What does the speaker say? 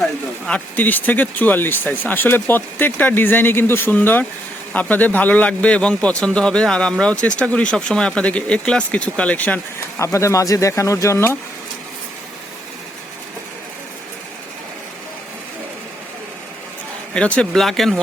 38 থেকে 44 সাইজ। আসলে প্রত্যেকটা ডিজাইনই কিন্তু সুন্দর, আপনাদের ভালো লাগবে এবং পছন্দ হবে। আর আমরাও চেষ্টা করি সবসময় আপনাদেরকে এ ক্লাস কিছু কালেকশন আপনাদের মাঝে দেখানোর জন্য। এটা হচ্ছে ব্ল্যাক অ্যান্ড।